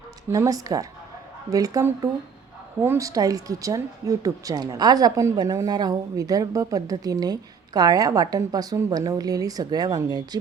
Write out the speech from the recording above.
नमस्कार, welcome to Home Style Kitchen YouTube channel. आज आपण बनवणार आहोत विदर्भ पद्धतीने काळ्या वाटणपासून बनवलेली सगळ्या वांग्याची.